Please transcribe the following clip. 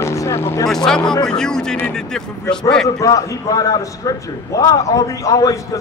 But some of them use it in a different respect. The brother brought out a scripture. Why are we always?